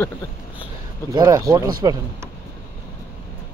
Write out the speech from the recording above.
گرا ہوٹلَس پٮ۪ٹھ۔